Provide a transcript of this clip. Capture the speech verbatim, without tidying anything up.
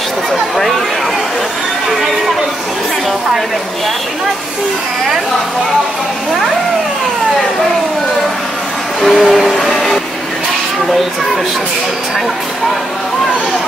There's a ray down there. No, we haven't seen any pirates yet. We might see them. Wow! There's loads of fish in the tank.